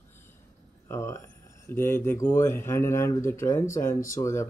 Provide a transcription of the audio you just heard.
They go hand in hand with the trends, and so their